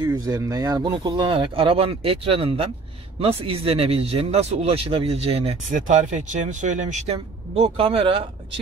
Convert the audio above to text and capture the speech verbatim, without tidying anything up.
Üzerinden, yani bunu kullanarak arabanın ekranından nasıl izlenebileceğini, nasıl ulaşılabileceğini size tarif edeceğimi söylemiştim. Bu kamera.